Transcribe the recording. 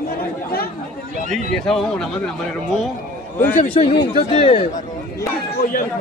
Ongsa biso ino ong·jade.